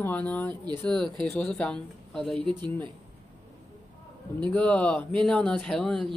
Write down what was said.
花呢，也是可以说是非常的一个精美。我们那个面料呢，采用。